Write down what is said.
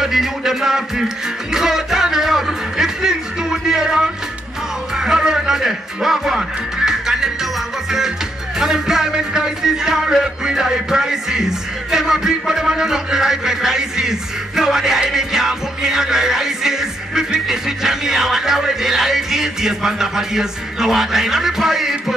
The youth them laughing. Go down rub. If things too dear, no work no there. Walk on. Can them no want go flirt? Unemployment crisis can't work with high prices. Them a preach, but them a know nothing like the crisis. No one there me can't put me on the rices. Me flick the switch and me I wonder where the light is. Days pan top of days, no water in me pipe.